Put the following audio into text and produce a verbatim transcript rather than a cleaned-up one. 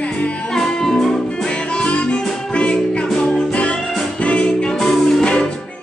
Well, I need a break. I'm going down to the lake. I'm gonna catch me.